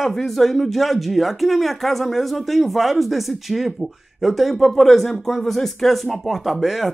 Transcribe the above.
Avisos aí no dia a dia. Aqui na minha casa mesmo eu tenho vários desse tipo. Eu tenho, por exemplo, quando você esquece uma porta aberta,